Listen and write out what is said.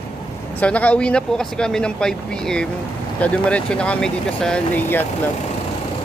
So nakauwi na po kasi kami ng 5 PM. Kaya dumiretso na kami dito sa Lay Yacht Club.